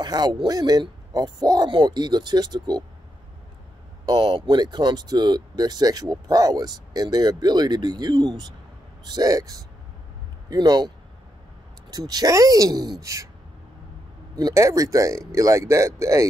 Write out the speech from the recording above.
How women are far more egotistical when it comes to their sexual prowess and their ability to use sex, you know, to change, you know, everything like that. Hey,